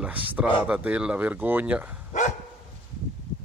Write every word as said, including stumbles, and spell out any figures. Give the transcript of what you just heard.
La strada della vergogna.